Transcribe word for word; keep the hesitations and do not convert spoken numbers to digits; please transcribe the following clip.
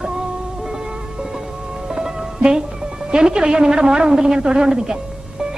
ദേ, എനിക്ക് വയ്യ നിങ്ങളുടെ മോടെ മുമ്പിൽ ഇങ്ങനെ തൊഴുകൊണ്ട് നിൽക്കാൻ.